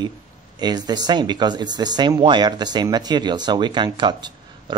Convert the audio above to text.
is the same because it's the same wire, the same material. So we can cut.